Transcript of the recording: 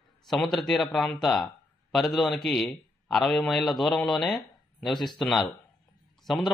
సముద్ర తీర ప్రాంత పరిధిలోనికి 60 మైళ్ళ దూరంలోనే నివసిస్తున్నారు. సముద్ర.